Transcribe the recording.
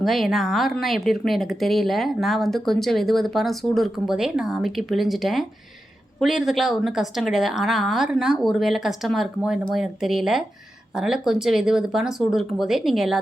ஏன்னா ஆறுனா எப்படி இருக்குன்னு எனக்கு தெரியல. நான் வந்து கொஞ்சம் வெது வெதுப்பான சூடு இருக்கும்போதே நான் அமுக்கி பிழிஞ்சிட்டேன். புளியறதுக்கெலாம் ஒன்றும் கஷ்டம் கிடையாது. ஆனால் ஆறுனா ஒரு வேளை கஷ்டமாக இருக்குமோ என்னமோ எனக்கு தெரியல. அதனால் கொஞ்சம் வெது வெதுப்பான சூடு இருக்கும்போதே நீங்கள் எல்லா.